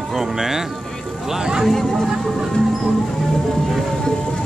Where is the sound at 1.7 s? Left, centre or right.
Centre.